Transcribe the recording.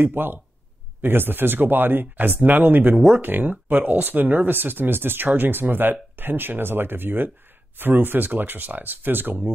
Well, because the physical body has not only been working, but also the nervous system is discharging some of that tension, as I like to view it, through physical exercise, physical movement.